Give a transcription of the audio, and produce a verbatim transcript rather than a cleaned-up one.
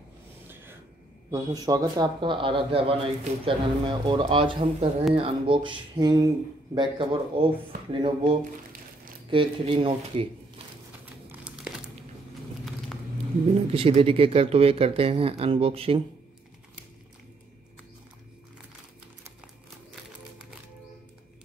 दोस्तों स्वागत है आपका आराध्या बाना यूट्यूब चैनल में और आज हम कर रहे हैं unboxing back cover of Lenovo K three Note की। बिना किसी देरी के करते हुए करते हैं अनबॉक्सिंग।